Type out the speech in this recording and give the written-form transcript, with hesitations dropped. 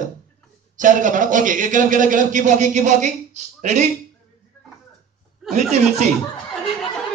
Chair இருக்கா madam? Okay, get up, get up, get up, keep walking, keep walking. Ready? We'll see, we'll see.